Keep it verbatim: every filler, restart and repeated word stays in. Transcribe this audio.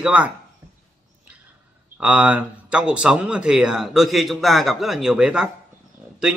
Các bạn, à, trong cuộc sống thì đôi khi chúng ta gặp rất là nhiều bế tắc. Tuy